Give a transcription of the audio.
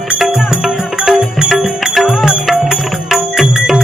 (no speech)